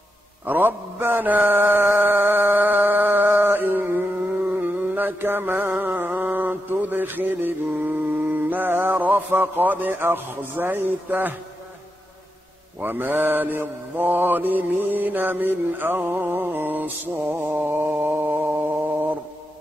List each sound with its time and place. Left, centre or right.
0.5 s mantra: right
12.8 s mantra: right